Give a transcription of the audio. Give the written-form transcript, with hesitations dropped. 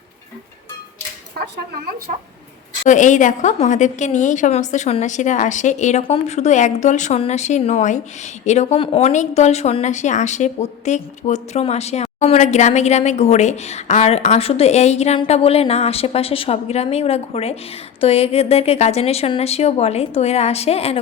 সর সর মামাম সর। তো এই দেখো, মহাদেবকে নিয়েই সমস্ত সন্ন্যাসীরা আসে। এরকম শুধু একদল সন্ন্যাসী নয়, এরকম অনেক দল সন্ন্যাসী আসে প্রত্যেক চৈত্র মাসে। ওরা গ্রামে গ্রামে ঘোরে, আর শুধু এই গ্রামটা বলে না, আশেপাশে সব গ্রামেই ওরা ঘোরে। তো এদেরকে গাজনের সন্ন্যাসীও বলে। তো এরা আসে।